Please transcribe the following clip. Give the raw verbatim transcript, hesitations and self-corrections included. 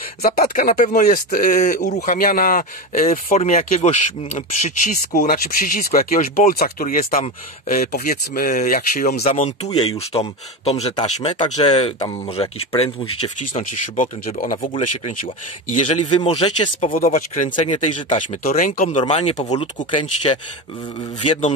Zapadka na pewno jest y, uruchamiana y, w formie jakiegoś przycisku, znaczy przycisku, jakiegoś bolca, który jest tam, y, powiedzmy, jak się ją zamontuje już tą, tąże taśmę, także tam może jakiś pręt musicie wcisnąć, czy śrubokręt, żeby ona w ogóle się kręciła. I jeżeli wy możecie spowodować kręcenie tejże taśmy, to ręką normalnie powolutku kręćcie w jedną